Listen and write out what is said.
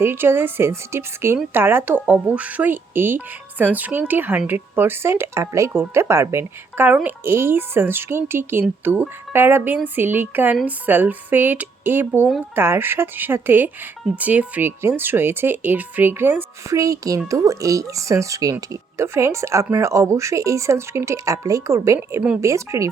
যাদের sensitive skin তারা তো অবশ্যই এই সানস্ক্রিনটি 100% অ্যাপ্লাই করতে পারবেন, কারণ এই সানস্ক্রিনটি কিন্তু paraben, silicon, sulphate এবং তার সাথে সাথে যে ফ্রেগরেন্স রয়েছে এর ফ্রেগরেন্স ফ্রি কিন্তু এই সানস্ক্রিনটি। তো ফ্রেন্ডস, আপনারা অবশ্যই এই সানস্ক্রিনটি অ্যাপ্লাই করবেন এবং বেস্ট।